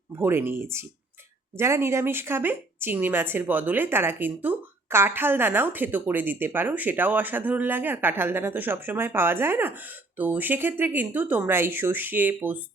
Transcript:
ভরে নিয়েছি। যারা নিরামিষ খাবে চিংড়ি মাছের বদলে তারা কিন্তু কাঁঠাল দানাও থেতো করে দিতে পারো, সেটাও অসাধারণ লাগে। আর কাঁঠাল দানা তো সবসময় পাওয়া যায় না, তো সেক্ষেত্রে কিন্তু তোমরা এই সর্ষে পোস্ত।